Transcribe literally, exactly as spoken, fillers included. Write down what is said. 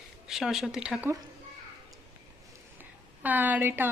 সরস্বতী ঠাকুর। আর এটা।